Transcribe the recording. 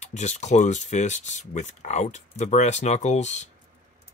Just closed fists without the brass knuckles.